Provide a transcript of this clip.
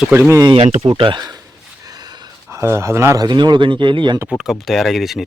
ಹೆಚ್ಚು ಕಡಿಮೆ 8 ಫೂಟ, 16-17 ಗಣಿಕೆಯಲ್ಲಿ 8 ಫೂಟ್ ಕಬ್ಬು ತಯಾರಾಗಿದೆ ಸ್ನೇಹಿತರೆ.